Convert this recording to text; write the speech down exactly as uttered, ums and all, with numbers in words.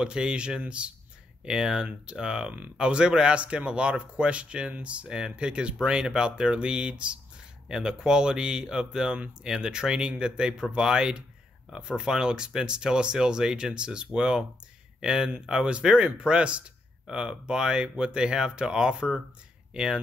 Occasions. And um, I was able to ask him a lot of questions and pick his brain about their leads and the quality of them and the training that they provide uh, for final expense telesales agents as well. And I was very impressed uh, by what they have to offer. And